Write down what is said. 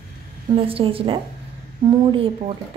இந்த ஸ்டேஜில் மூடியை போட்டுட்டு.